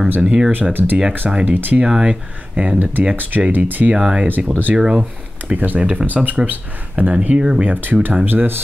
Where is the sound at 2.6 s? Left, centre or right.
Right.